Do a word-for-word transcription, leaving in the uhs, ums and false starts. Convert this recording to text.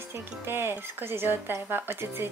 してきて、少し状態は落ち着い